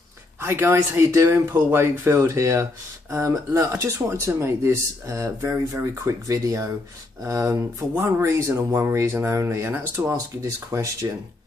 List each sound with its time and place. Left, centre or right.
0.4 s speech: right
9.7 s speech: right
10.4 s speech: right